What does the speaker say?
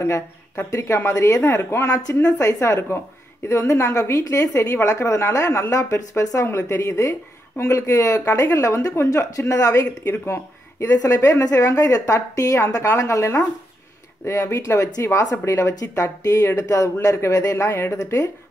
கத்திரிக்காய் மாதிரியே தான் இருக்கும், ஆனால் சின்ன சைஸாக இருக்கும். இது வந்து நாங்கள் வீட்டிலேயே செடி வளர்க்குறதுனால நல்லா பெருசு பெருசாக உங்களுக்கு தெரியுது. உங்களுக்கு கடைகளில் வந்து கொஞ்சம் சின்னதாகவே இருக்கும். இதை சில பேர் என்ன செய்வாங்க, இதை தட்டி அந்த காலங்கள்லாம் வீட்டில் வச்சு வாசப்படியில் வச்சு தட்டி எடுத்து அது உள்ளே இருக்க விதையெல்லாம் எடுத்துட்டு.